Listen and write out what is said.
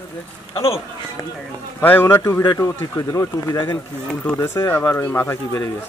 Hello ভাই, ওনার টুপিটা একটু ঠিক করে দিন। ওই টুপি দেখেন কি উল্টো দিয়েছে, আবার ওই মাথা কি বেড়ে গেছে।